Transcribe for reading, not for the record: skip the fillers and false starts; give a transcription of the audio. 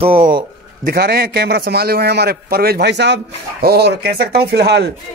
तो दिखा रहे हैं, कैमरा संभाले हुए हैं हमारे परवेज भाई साहब। और कह सकता हूँ फिलहाल।